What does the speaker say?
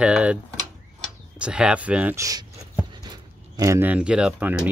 Head, it's a half inch, and then get up underneath.